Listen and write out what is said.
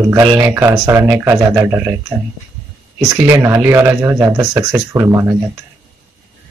गलने का, सड़ने का ज़्यादा डर रहता है। इसके लिए नाली वाला जो ज़्यादा सक्सेसफुल माना जाता है।